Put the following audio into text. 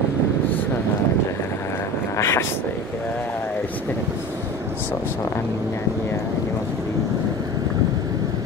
Asik guys. Sok-sokan nyanyi ya ini Mas Bro.